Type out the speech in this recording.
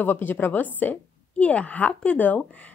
Eu vou pedir para você, e é rapidão,